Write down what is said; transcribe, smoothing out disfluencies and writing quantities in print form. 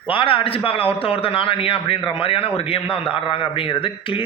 வாடா அடிச்சு பார்க்கலாம் ஒருத்தன் ஒருத்தன் நானா நீயா அப்படின்ற மாதிரியான ஒரு கேம் தான் வந்து ஆடுறாங்க அப்படிங்கிறது.